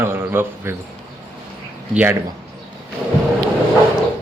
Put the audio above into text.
બાપુ ભેગું યાર્ડમાં.